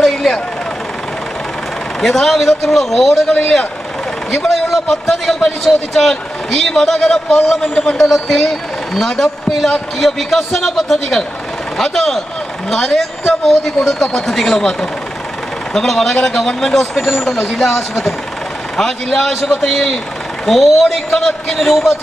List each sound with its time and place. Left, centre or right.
0.0 s vehicle: centre
2.0 s a man's voice: centre
7.7 s a man's voice: centre
8.1 s speech: centre
14.0 s a man's voice: centre